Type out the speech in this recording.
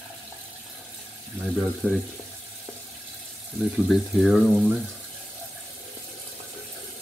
Maybe I take a little bit here only.